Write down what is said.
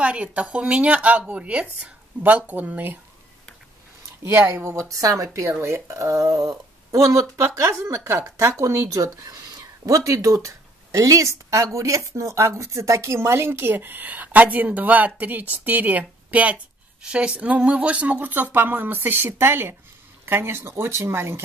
Фаворитах у меня огурец балконный. Я его вот самый первый. Он вот показано как, так он идет. Вот идут лист, огурец, ну огурцы такие маленькие. 1, 2, 3, 4, 5, 6. Ну, мы 8 огурцов, по-моему, сосчитали. Конечно, очень маленькие.